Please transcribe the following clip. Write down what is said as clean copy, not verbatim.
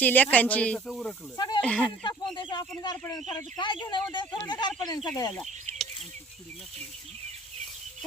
ती लेखांची. कसं उरकलं? सगळ्याला पाणी तापवून द्यायचं, आपण गारपड्याने करायचं. काय घेणं उद्या करू द्या गारपड्याने सगळ्याला.